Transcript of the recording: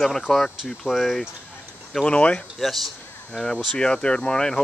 7 o'clock to play Illinois. Yes. And I will see you out there tomorrow night. And